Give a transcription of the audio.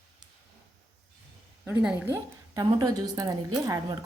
ನೋಡಿ, ನಾನಿಲ್ಲಿ ಟೊಮೊಟೊ ಜ್ಯೂಸನ್ನ ನಾನಿಲ್ಲಿ ಆ್ಯಡ್ ಮಾಡ್ಕೊ.